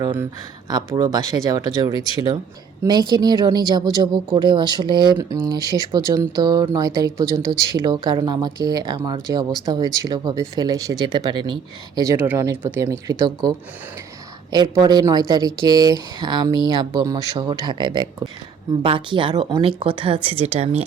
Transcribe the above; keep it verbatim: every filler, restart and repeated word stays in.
কারণ আপুরও বাসায় যাওয়াটা জরুরি ছিল। মেয়েকে নিয়ে রনি যাবো যাবো করেও আসলে শেষ পর্যন্ত নয় তারিখ পর্যন্ত ছিল, কারণ আমাকে আমার যে অবস্থা হয়েছিল ওভাবে ফেলে সে যেতে পারেনি। এজন্য রনির প্রতি আমি কৃতজ্ঞ। এরপরে নয় তারিখে আমি আব্বু আম্মা সহ ঢাকায় ব্যাক করি। বাকি আরও অনেক কথা আছে যেটা আমি।